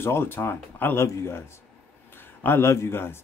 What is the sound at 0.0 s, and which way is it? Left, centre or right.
Speech, left.